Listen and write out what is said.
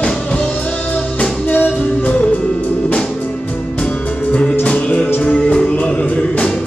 Never know who taught it to life.